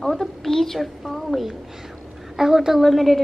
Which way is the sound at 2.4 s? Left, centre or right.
Centre.